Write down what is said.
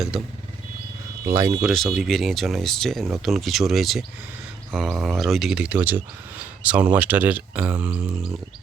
একদম লাইন করে সব রিপেয়ারিংয়ের জন্য এসছে, নতুন কিছু রয়েছে। আর ওইদিকে দেখতে পাচ্ছ সাউন্ড মাস্টারের।